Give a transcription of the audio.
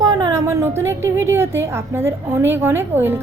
Corner আমার নতুন একটি ভিডিওতে আপনাদের অনেক অনেক welcome.